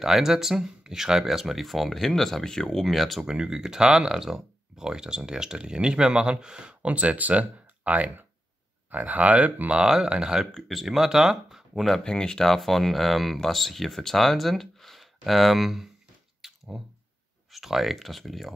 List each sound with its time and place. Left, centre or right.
0.0 s speech: centre
3.3 s speech: centre
9.8 s speech: centre
10.5 s speech: centre
12.0 s speech: centre
16.4 s squish: centre
17.5 s speech: centre